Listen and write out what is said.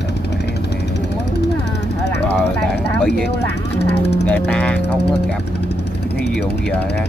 Phải bởi vì người ta không có gặp. Ví dụ giờ.